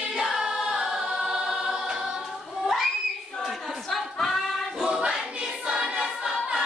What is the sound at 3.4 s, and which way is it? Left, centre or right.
Choir, centre.